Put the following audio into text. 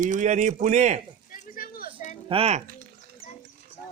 PUNE Pune. हा.